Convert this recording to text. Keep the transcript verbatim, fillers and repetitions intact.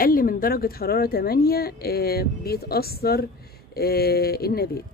أقل من درجة حرارة تمانية آه، بيتأثر آه، النبات.